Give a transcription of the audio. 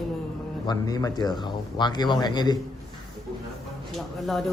มือ วันนี้มาเจอเขาวางเกมวางแผนไงดี รอดู